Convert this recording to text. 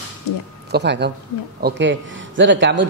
Dạ. Có phải không? Dạ. Ok, rất là cảm ơn.